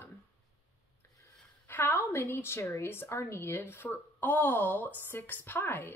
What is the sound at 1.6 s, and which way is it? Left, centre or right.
A woman's voice, left.